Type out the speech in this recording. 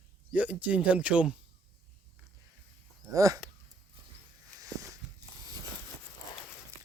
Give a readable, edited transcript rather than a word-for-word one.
เยอะจริงท่านผู้ชม อ่ะ